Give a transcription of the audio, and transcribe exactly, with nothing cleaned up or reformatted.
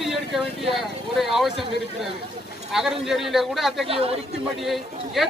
எடுக்க வேண்டிய ஒரு அவசியம் இருக்கிறது. அகரஞ்சேரியிலே கூட அத்தகைய உறுதிமொழியை.